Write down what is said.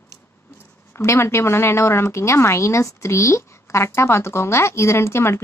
அப்படியே மல்டிப்ளை பண்ணோம்னா என்ன வரும் நமக்கு இங்கே? -3. கரெக்டாக பார்த்துக்கோங்க. இது ரெண்டுத்தையும் மல்டிப்ளை.